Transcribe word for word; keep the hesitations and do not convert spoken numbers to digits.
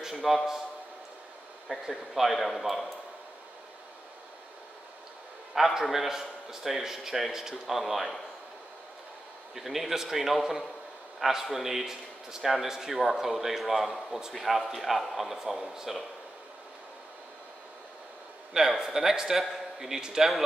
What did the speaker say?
Box and click apply down the bottom. After a minute, the status should change to online. You can leave the screen open, as we'll need to scan this Q R code later on once we have the app on the phone set up. Now, for the next step, you need to download